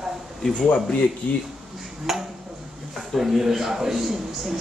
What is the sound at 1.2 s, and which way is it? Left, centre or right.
Speech, left.